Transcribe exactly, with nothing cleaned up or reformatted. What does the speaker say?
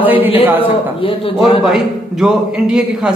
नहीं लगा सकता। तो और भाई जो इंडिया के।